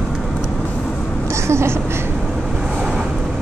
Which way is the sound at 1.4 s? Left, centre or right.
Right.